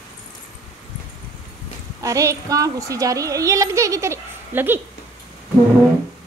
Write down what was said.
अरे कहाँ घुसी जा रही है, ये लग जाएगी तेरी, लगी।